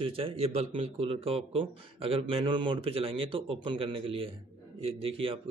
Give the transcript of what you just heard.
Switch है, ये bulk milk cooler को आपको अगर मैनुअल मोड पे चलाएंगे तो ओपन करने के लिए है। ये देखिए आप।